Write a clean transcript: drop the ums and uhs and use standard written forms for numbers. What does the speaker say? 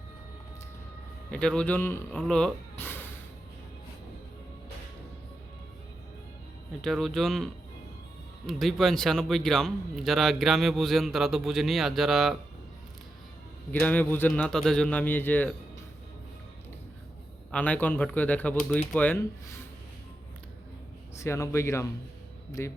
এটার ওজন হলো, এটার ওজন 2.96 গ্রাম। যারা গ্রামে বুঝেন তারা তো বুঝেনি, আর যারা গ্রামে বুঝেন না তাদের জন্য আমি এই যে আনায় কনভার্ট করে দেখাবো। 2.96 গ্রাম, 2।